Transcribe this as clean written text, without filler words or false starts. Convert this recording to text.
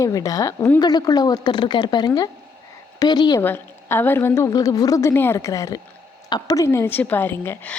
விட உங்களுக்குள்ள ஒருத்தர் இருக்கார் பாருங்க, பெரியவர், அவர் வந்து உங்களுக்கு உறுதுணையாக இருக்கிறாரு. அப்படி நினச்சி பாருங்க.